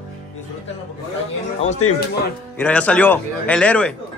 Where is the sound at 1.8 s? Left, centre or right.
Left.